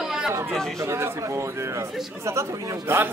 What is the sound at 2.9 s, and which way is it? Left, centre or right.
Speech, right.